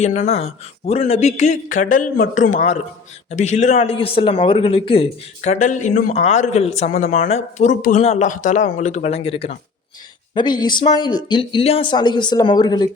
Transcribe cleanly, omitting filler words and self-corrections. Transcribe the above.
என்னன்னா, ஒரு நபிக்கு கடல் மற்றும் ஆறு. நபி ஹில்ரா அலைஹிஸ்ஸலாம் அவர்களுக்கு கடல் இன்னும் ஆறுகள் சம்பந்தமான பொறுப்புகளும் அல்லாஹ் தாலா அவங்களுக்கு வழங்கியிருக்கிறான். நபி இஸ்மாயில் இல்யாஸ் அலைஹிஸ்ஸலாம் அவர்களுக்கு.